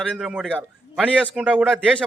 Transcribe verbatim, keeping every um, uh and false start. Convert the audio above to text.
నరేంద్ర మోడీ గారు పని చేసుకుంటా కూడా దేశ.